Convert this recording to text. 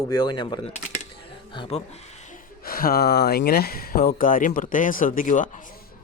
ഉപയോഗം ഞാൻ പറഞ്ഞു. അപ്പം ഇങ്ങനെ കാര്യം പ്രത്യേകം ശ്രദ്ധിക്കുക.